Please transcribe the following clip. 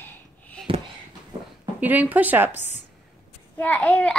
You're doing push-ups. Yeah,